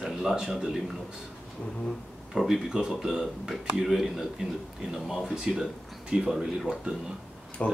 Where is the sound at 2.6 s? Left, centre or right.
Centre.